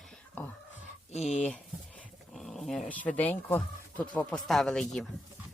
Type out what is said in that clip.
О, і швиденько тут поставили їм.